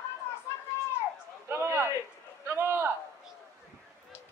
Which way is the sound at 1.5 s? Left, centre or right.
Right.